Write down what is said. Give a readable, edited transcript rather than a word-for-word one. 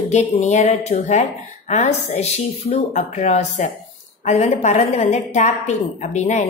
Get nearer to her as she flew across. அது வந்து பறந்து வந்து டேப்பிங் அப்படின்னா.